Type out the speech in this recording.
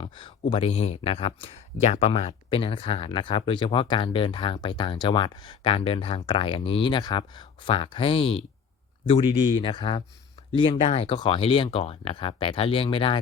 อุบัติเหตุนะครับ อย่าประมาทเป็นอันขาดนะครับ โดยเฉพาะการเดินทางไปต่างจังหวัด การเดินทางไกลอันนี้นะครับ ฝากให้ ดูดีๆนะครับ เลี่ยงได้ก็ขอให้เลี่ยงก่อนนะครับ แต่ถ้าเลี่ยงไม่ได้